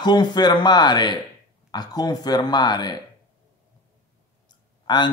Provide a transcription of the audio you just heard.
Confermare.